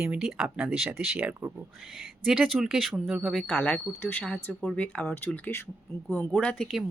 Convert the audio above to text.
Remedy আপনাদের সাথে share করব, যেটা চুলকে সুন্দরভাবে কালার করতেও সাহায্য করবে, আবার চুলকে গোড়া থেকে।